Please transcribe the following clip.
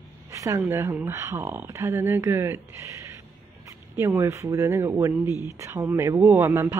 上的很好，它的那个燕尾服的那个纹理超美，不过我还蛮怕。